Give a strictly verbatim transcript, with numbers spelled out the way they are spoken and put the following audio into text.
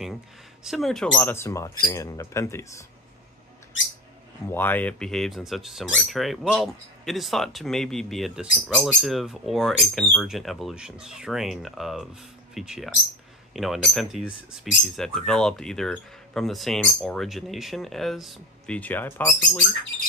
Similar to a lot of Sumatran Nepenthes. Why it behaves in such a similar trait? Well, it is thought to maybe be a distant relative or a convergent evolution strain of Veitchii. You know, a Nepenthes species that developed either from the same origination as Veitchii, possibly,